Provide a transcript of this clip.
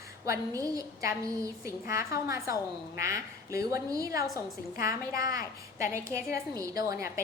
วันนี้จะมีสินค้าเข้ามาส่งนะ หรือวันนี้เราส่งสินค้าไม่ได้ แต่ในเคสที่รัศมีโดนเนี่ยเป็น